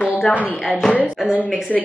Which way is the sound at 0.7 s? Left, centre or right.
Centre.